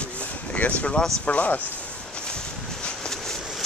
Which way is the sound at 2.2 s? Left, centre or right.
Centre.